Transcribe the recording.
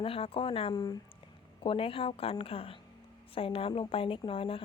นะคะ ก็นำ คนให้เข้ากันค่ะ ใส่น้ำลงไปเล็กน้อยนะคะ